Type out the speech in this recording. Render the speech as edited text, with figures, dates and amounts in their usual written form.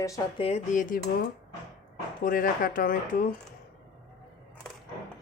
এর সাথে দিয়ে দিব করে রাখা টমেটো।